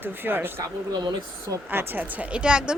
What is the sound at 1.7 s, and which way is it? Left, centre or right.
Speech, right.